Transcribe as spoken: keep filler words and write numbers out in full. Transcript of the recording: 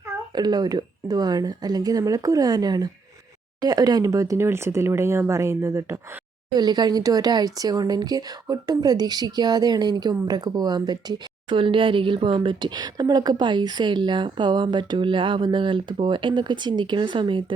ഉള്ള ഒരു ഇതുമാണ്, അല്ലെങ്കിൽ നമ്മളെ ഖുർആനാണ്. എന്റെ ഒരു അനുഭവത്തിന്റെ വെളിച്ചത്തിലൂടെ ഞാൻ പറയുന്നത് കേട്ടോ. ചൊല്ലി കഴിഞ്ഞിട്ട് ഒരാഴ്ച കൊണ്ട് എനിക്ക് ഒട്ടും പ്രതീക്ഷിക്കാതെയാണ് എനിക്ക് ഉംറക്ക് പോകാൻ പറ്റി, റസൂലിന്റെ അരികിൽ പോകാൻ പറ്റി. നമ്മളൊക്കെ പൈസ ഇല്ല, പോകാൻ പറ്റില്ല, ആവുന്ന കാലത്ത് പോകാം എന്നൊക്കെ ചിന്തിക്കുന്ന സമയത്ത്.